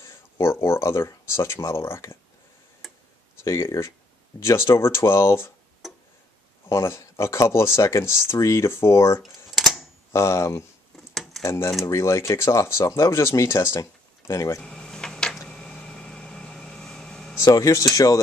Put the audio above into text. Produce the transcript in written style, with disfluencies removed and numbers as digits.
or other such model rocket. So you get your just over 12. I want a couple of seconds, 3 to 4, and then the relay kicks off. So that was just me testing. Anyway. So here's to show that.